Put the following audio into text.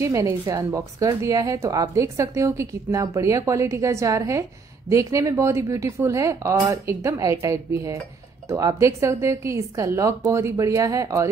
मैंने इसे अनबॉक्स कर दिया है, तो आप देख सकते हो कि कितना बढ़िया क्वालिटी का जार है। देखने में बहुत ही ब्यूटीफुल है और एकदम एयरटाइट भी है। तो आप देख सकते हो कि इसका लॉक बहुत ही बढ़िया है और।